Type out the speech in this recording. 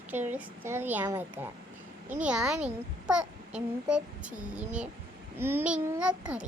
Story ഞാൻ വെക്കണം. ഇനി ഞാൻ ഇപ്പം എന്താ ചെയ്യുന്നത് നിങ്ങൾക്കറിയാം.